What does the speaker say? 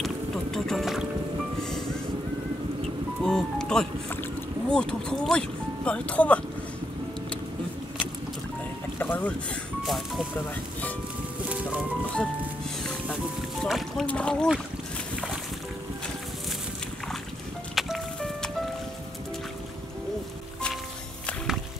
ចុយចុយចុយអូចុយអូធំធំអើយចុយធំอ่ะ ដាច់ទឹកហើយវ៉ាធំទៅមករងនោះសិនតែសោះខុយមកអើយ។